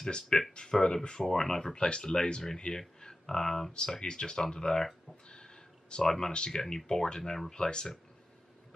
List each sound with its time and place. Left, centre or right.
0.0 s speech: centre
1.8 s speech: left
5.3 s a sound: centre
6.0 s speech: centre